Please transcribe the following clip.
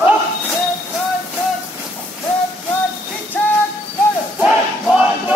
Left, right, left, left, right,